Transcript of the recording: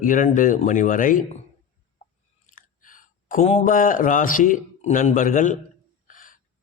2 மணி வரை. கும்ப ராசி நண்பர்கள்.